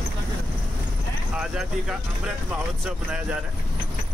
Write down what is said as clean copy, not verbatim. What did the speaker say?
आज़ादी का अमृत महोत्सव मनाया जा रहा है।